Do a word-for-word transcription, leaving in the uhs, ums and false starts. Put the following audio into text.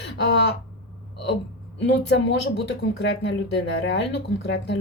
А, ну, це може бути конкретна людина, реально конкретна.